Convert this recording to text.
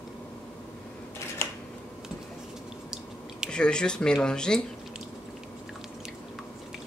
Je vais juste mélanger.